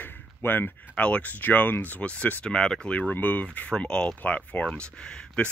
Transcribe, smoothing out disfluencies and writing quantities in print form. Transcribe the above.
When Alex Jones was systematically removed from all platforms. This